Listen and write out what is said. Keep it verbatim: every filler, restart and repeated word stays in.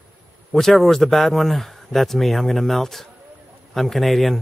Whichever was the bad one, that's me. I'm gonna melt. I'm Canadian.